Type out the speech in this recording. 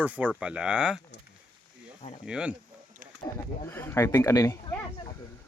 4 pala. Yun. I think ano ni?